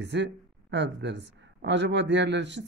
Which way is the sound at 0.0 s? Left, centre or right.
Right.